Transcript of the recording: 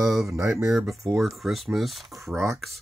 Nightmare Before Christmas Crocs.